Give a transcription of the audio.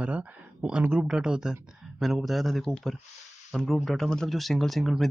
हमारा वो ungroup data होता है। मैंने आपको बताया था, देखो ऊपर अनग्रुप डाटा मतलब जो सिंगल सिंगल में।